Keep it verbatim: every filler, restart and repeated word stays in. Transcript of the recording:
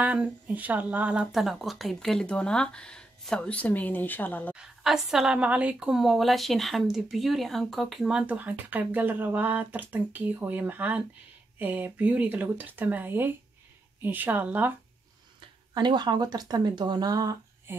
Insha Allah alaabtan uga qeybgeli doonaa saa u sameynay insha Allah. Assalaamu calaykum, waa walaashiin Xamdi Beauty and Cooking. Maanta waxaan ka qaybgali rabaa tartankii Hooyo Macaan ee beautyga lagu tartamayay insha Allah. Aniga waxaan uga tartami doonaa.